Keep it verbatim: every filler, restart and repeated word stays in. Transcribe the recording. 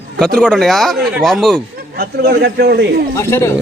కత్తులు కూడా ఉన్నాయా? వామ్ము. కత్తులు కూడా కట్టేవాళ్ళు.